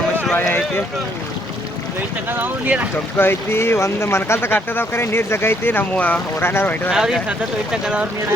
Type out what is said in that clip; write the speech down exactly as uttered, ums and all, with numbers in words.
ನಮ ಶಿವಾಯ ಐತಿ, ಜಗ್ಗ ಐತಿ. ಒಂದ್ ಮೊಣಕಾಲ್ ತಕ ಅಟ್ಟದಾವ್ ಕರೆ ನೀರ್ ಜಗ್ಗ ಐತಿ. ನಮ್ಮ ಊರಾನಾರ ಹೊಂಟಿದಾರ.